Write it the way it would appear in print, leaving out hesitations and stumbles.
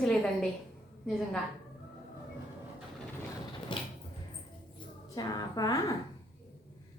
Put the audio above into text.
లేదండి నిజంగా. చేప.